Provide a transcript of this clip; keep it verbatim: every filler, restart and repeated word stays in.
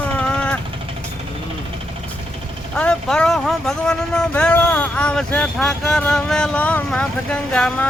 અરે ભરો હો ભગવાનનો ભેળો, આવશે ઠાકર વેલો, નાથ ગંગાના.